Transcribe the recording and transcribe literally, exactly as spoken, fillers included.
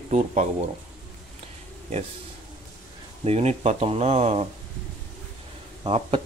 Tour பார்க்க போகிறோம். S, இந்த யூனிட் பார்த்தோம்னா நாற்பத்தி.